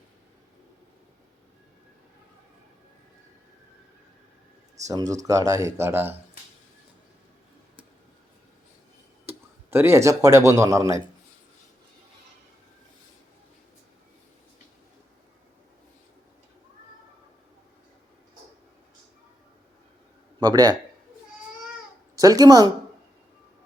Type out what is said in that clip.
समजूत काढा, हे काढा, तरी ह्याच्या खोड्या बंद होणार नाहीत. बाबड्या, चल की मग.